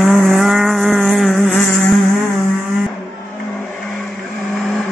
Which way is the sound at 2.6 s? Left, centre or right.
Centre.